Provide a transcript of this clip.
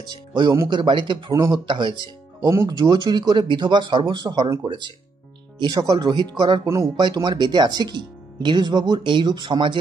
ওই অমুকের বাড়িতে ভ্রূণ হত্যা হয়েছে, অমুক জুয়ো চুরি করে বিধবা সর্বস্ব হরণ করেছে। এ সকল রহিত করার কোনো উপায় তোমার বেদে আছে কি? গিরিশবাবুর এইরূপ সমাজের